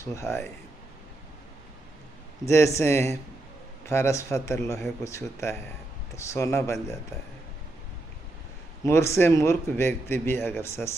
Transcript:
सुहाए। जैसे फारस पत्थर लोहे को छूता है तो सोना बन जाता है। मूर्ख से मूर्ख व्यक्ति भी अगर।